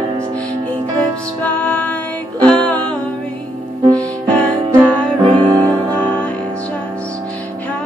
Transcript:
Eclipsed by glory, and I realize just how.